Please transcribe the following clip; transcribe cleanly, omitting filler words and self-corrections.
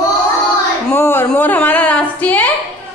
मोर। मोर हमारा राष्ट्रीय।